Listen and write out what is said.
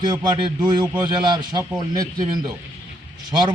জাতীয় পার্টির দুই উপজেলার সকল নেতৃবৃন্দ।